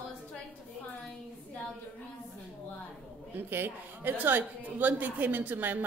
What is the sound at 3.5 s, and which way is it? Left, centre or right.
Speech, right.